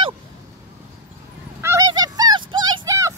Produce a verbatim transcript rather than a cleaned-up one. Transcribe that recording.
Oh, he's in first place now!